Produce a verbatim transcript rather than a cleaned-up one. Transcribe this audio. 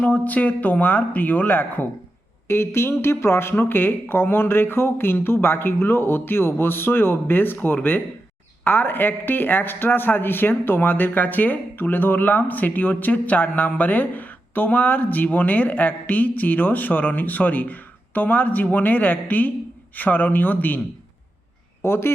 হচ্ছে তোমার প্রিয় লেখক। এই তিনটি প্রশ্নকে কমন রেখেও কিন্তু বাকিগুলো অতি অবশ্যই অভ্যেস করবে। আর একটি এক্সট্রা সাজেশন তোমাদের কাছে তুলে ধরলাম, সেটি হচ্ছে চার নাম্বারের তোমার জীবনের একটি চিরস্মরণীয়, সরি, তোমার জীবনের একটি স্মরণীয় দিন। অতি।